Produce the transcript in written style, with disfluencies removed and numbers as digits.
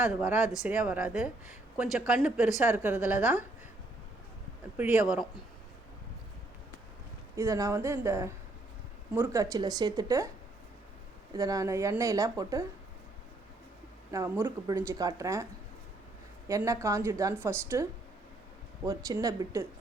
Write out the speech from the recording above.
அது வராது, சரியாக வராது. கொஞ்சம் கண் பெருசாக இருக்கிறதுல தான் பிழிய வரும். இதை நான் வந்து இந்த முறுக்கு அச்சில் சேர்த்துட்டு இதை நான் எண்ணெயில் போட்டு நான் முறுக்கு பிழிஞ்சு காட்டுறேன். எண்ணெய் காஞ்சிடுதான்னு ஃபஸ்ட்டு ஒரு சின்ன பிட்டு.